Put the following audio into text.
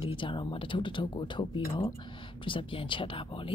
လေးကြတော့မှတထုပ်တထုပ်ကိုထုတ်ပြီးတော့သူစပြန်ချက်တာပေါ့လေ။